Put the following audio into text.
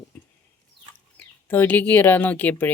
തൊലി കീറാൻ നോക്കിയപ്പോഴേ.